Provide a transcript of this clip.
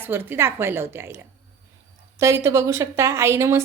वरती दाखवायला होते आईला. तर इथं बघू शकता, आईनं मस्त.